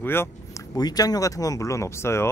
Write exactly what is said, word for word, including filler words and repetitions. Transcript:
고요. 뭐 입장료 같은 건 물론 없어요.